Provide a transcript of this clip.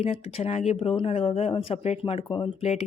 ಚೆನ್ನಾಗಿ ಬ್ರೌನ್ ಆಗುವಾಗ ಒಂದು ಸಪ್ರೇಟ್ ಒಂದು ಪ್ಲೇಟಿಗೆ.